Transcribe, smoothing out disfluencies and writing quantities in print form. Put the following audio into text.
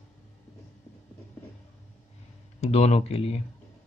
दोनों के लिए।